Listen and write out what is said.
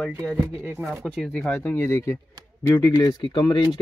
Quality आ जाएगी। एक मैं आपको चीज़ दिखा देता हूँ, ये देखिए ब्यूटी ग्लेस की कम रेंज।